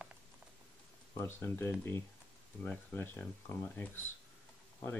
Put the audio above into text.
percentage d backslash n comma x. For